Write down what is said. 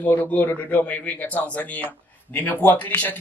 Morogoro, Dodoma, Iringa, Tanzania. Nimekuwakilisha.